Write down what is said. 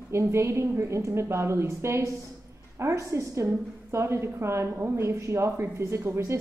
Invading her intimate bodily space. Our system thought it a crime only if she offered physical resistance.